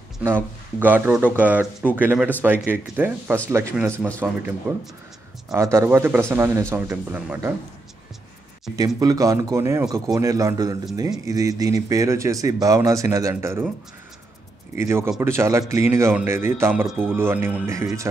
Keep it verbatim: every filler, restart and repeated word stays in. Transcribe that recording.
నా ఘాట్ రోడ్ ఒక two kilometres పైకి ఎక్కితే ఫస్ట్ లక్ష్మీ నరసింహస్వామి టెంపుల్, ఆ తర్వాత ప్రసన్నాంజనేయ స్వామి టెంపుల్ అనమాట. ఈ టెంపుల్కి ఆనుకోనే ఒక కోనేరు లాంటిది ఉంటుంది. ఇది దీని పేరు వచ్చేసి భవనాశి నది అంటారు. ఇది ఒకప్పుడు చాలా క్లీన్గా ఉండేది, తామర పువ్వులు అన్నీ ఉండేవి.